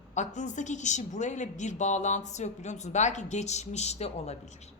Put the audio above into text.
Aklınızdaki kişi burayla bir bağlantısı yok, biliyor musunuz? Belki geçmişte olabilir.